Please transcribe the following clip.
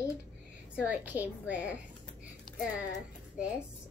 So it came with this.